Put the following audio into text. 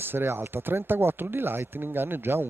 Essere alta. 34 di Lightning Gun è già un